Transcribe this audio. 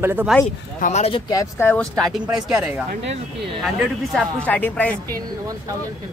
बोले तो भाई हमारा जो कैप्स का है वो स्टार्टिंग प्राइस क्या रहेगा? 100 रुपीज़। 100 रुपीज़ से आपको स्टार्टिंग प्राइस। 15, 1000।